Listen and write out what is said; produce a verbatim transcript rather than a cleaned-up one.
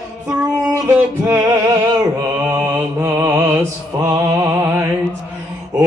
Through the perilous fight.